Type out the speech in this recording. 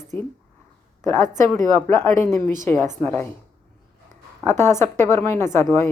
असतील. तर आजचा व्हिडिओ आपला अडेनियम विषयी असणार आहे. आता हा सप्टेंबर महिना चालू आहे.